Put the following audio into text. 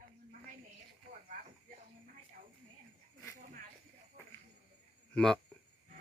เหมาะ